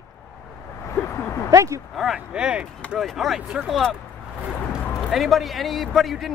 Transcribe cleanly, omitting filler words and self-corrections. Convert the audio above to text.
Thank you. All right. Hey. Brilliant. All right, circle up. Anybody who didn't